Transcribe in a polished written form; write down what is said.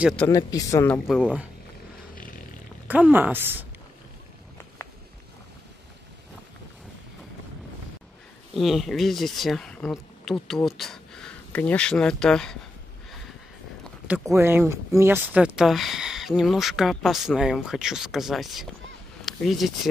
Где-то написано было. КамАЗ. И видите, вот тут вот, конечно, это такое место, это немножко опасное, я вам хочу сказать. Видите,